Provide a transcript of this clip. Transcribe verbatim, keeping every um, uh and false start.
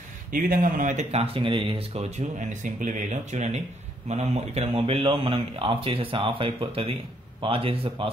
ఈ విధంగా మనం అయితే కాస్టింగ్ అయితే చేసేసుకోవచ్చు. అండ్ సింపుల్ వేలో చూడండి, మనం ఇక్కడ మొబైల్లో మనం ఆఫ్ చేసేస్తే ఆఫ్ అయిపోతుంది, పాజ్ చేసేస్తే పాజ్.